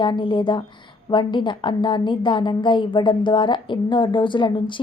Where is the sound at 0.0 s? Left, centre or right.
Left.